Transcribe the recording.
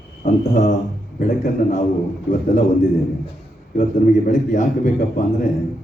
ಅಂತಹ ಬೆಳಕನ್ನು ನಾವು ಇವತ್ತೆಲ್ಲ ಹೊಂದಿದ್ದೇವೆ. ಇವತ್ತು ನಮಗೆ ಬೆಳಕು ಯಾಕೆ ಬೇಕಪ್ಪ ಅಂದರೆ.